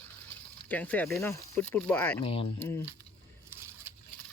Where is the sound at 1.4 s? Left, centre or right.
Centre.